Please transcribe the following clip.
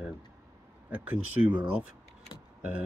a consumer of.